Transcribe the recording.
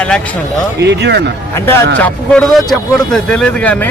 Election లో అంటే అది చెప్పకూడదో తెలియదు కానీ.